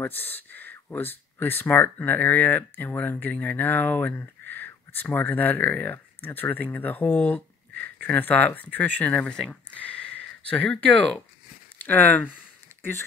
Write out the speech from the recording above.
What was really smart in that area and what I'm getting right now and what's smarter in that area, that sort of thing. The whole train of thought with nutrition and everything. So here we go. Just